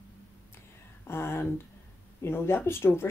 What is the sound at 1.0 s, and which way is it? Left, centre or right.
Speech, left.